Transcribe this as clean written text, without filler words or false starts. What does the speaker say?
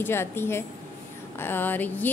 जाती है। और ये।